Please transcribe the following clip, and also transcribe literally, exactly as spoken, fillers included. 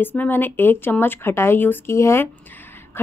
इसमें मैंने एक चम्मच खटाई यूज़ की है।